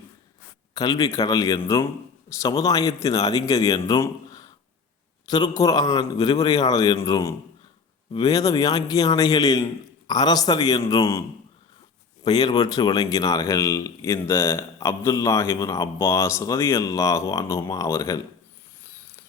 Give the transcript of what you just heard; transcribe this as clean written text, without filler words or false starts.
கல்வி கடல் என்றும், சமுதாயத்தின் அறிஞர் என்றும், திருக்குர்ஆன் விரிவுரையாளர் என்றும், வேத வியாக்கியானைகளின் அரசர் என்றும் பெயர் பெற்று விளங்கினார்கள் இந்த அப்துல்லாஹிபின் அப்பாஸ் ரலியல்லாஹு அன்ஹுமா அவர்கள்.